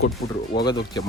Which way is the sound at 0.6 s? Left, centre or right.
Centre.